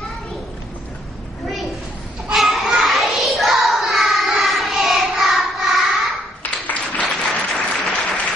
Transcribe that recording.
Three. E kahiko, Māmā e Pāpā.